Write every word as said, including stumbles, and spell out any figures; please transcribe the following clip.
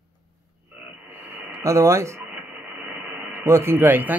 Otherwise, working great. Thanks.